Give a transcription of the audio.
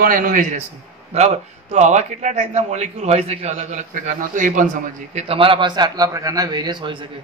એનું એ જ રહેશે, બરાબર? તો આવા કેટલા ટાઈપના મોલિક્યુલ હોઈ શકે અલગ અલગ પ્રકારના, તો એ પણ સમજીએ કે તમારા પાસે આટલા પ્રકારના વેરિયસ હોઈ શકે.